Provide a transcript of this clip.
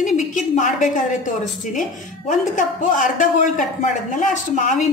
ಮಿಕ್ಕಿದ್ದು ಮಾಡಬೇಕಾದ್ರೆ ತೋರಿಸ್ತೀನಿ. 1 ಕಪ್ಪು ಅರ್ಧ ಹೋಳು ಕಟ್ ಮಾಡಿದ್ನಲ್ಲ ಅಷ್ಟು ಮಾವಿನ.